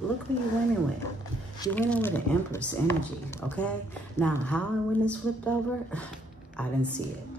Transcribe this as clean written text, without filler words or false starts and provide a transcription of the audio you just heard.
Look who you went in with. You went in with an Empress energy, okay? Now, how and when this flipped over, I didn't see it.